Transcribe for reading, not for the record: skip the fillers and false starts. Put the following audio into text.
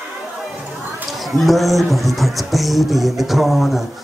Nobody puts baby in the corner.